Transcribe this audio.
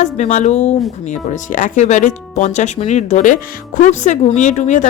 বেমালুম ঘুমিয়ে পড়েছি একেবারে 50 মিনিট ধরে খুব সে ঘুমিয়ে টুমিয়ে।